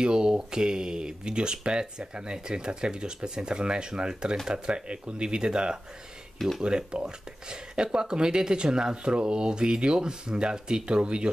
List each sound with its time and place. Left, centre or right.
0.0 s speech: right